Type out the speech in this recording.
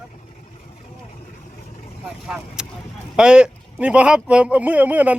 ไอ้นี่บ่ครับ มื้อนั้น